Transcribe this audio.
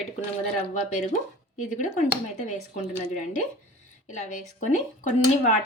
పెట్టుకున్నాం కదా రవ్వ పెరుగు, ఇది కూడా కొంచెం అయితే వేసుకుంటున్నాను చూడండి. ఇలా వేసుకొని కొన్ని వాటర్.